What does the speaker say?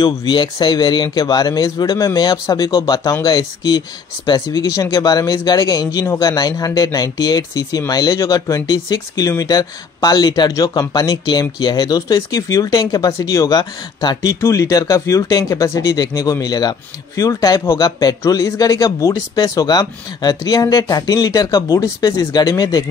VXI variant के बारे में। इस वीडियो में मैं आप सभी को बताऊंगा इसकी स्पेसिफिकेशन के बारे में। इस गाड़ी का इंजन होगा 998 सीसी, माइलेज होगा 26 किलोमीटर पर लीटर जो कंपनी क्लेम किया है। दोस्तों इसकी fuel tank capacity होगा 32 लीटर का fuel tank capacity देखने को मिलेगा। फ्यूल टाइप होगा पेट्रोल। इस गाड़ी का बूट स्पेस होगा 313 लीटर का बूट स्पेस इस गाड़ी में देखने।